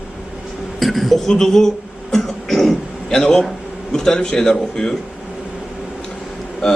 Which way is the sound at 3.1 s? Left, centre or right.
Centre.